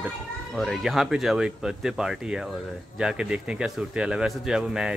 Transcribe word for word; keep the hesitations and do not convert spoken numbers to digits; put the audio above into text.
और यहाँ पे जो है वो एक बर्थडे पार्टी है और जाके देखते हैं क्या सूरत हाल है। वैसे जो है वो मैं।